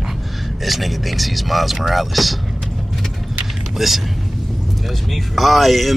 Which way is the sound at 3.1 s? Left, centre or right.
Centre.